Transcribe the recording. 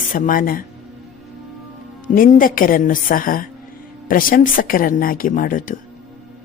ಸಮಾನ. ನಿಂದಕರನ್ನು ಸಹ ಪ್ರಶಂಸಕರನ್ನಾಗಿ ಮಾಡೋದು.